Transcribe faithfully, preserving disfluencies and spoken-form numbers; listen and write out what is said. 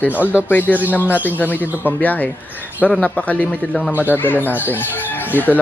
Although pwede rin naman natin gamitin itong pambiyahe, pero napaka-limited lang na madadala natin. Dito lang.